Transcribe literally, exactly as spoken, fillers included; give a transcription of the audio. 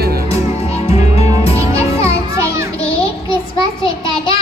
Let us all celebrate Christmas with a dance.